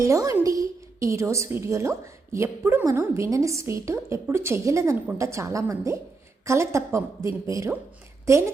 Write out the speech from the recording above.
Hello అండి, ఈరోజు వీడియోలో ఎప్పుడు మనం వినని స్వీటు, ఎప్పుడు చెయ్యలేదనుకుంటా చాలామంది, కలతప్పం దీని పేరు. తేనె.